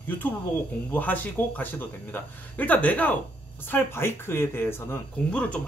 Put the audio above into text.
유튜브 보고 공부하시고 가셔도 됩니다. 일단 내가 살 바이크에 대해서는 공부를 좀